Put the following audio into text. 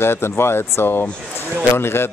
Red and white, so they only red.